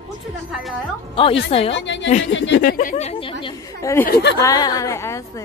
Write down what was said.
고추장 발라요? 있어요? 아니, 알았어요.